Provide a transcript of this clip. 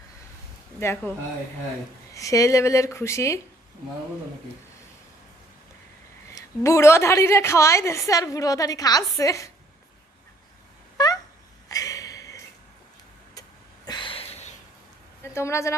দেখো সেই লেভেলের খুশি। বুড়ো দাঁড়িয়ে খাওয়াই দিচ্ছে আর বুড়ো দাঁড়ি খাচ্ছে। তোমরা যারা।